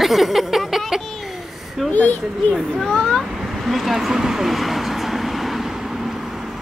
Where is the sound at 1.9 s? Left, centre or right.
Left.